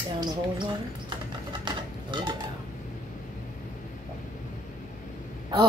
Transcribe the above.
Down the holy water. Oh, yeah. Oh.